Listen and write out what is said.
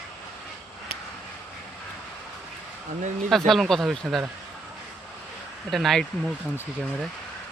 আর সালমান, কথা কইস না, দাঁড়া। এটা নাইট মোড আনছি ক্যামেরায়।